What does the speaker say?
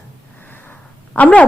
আমরা।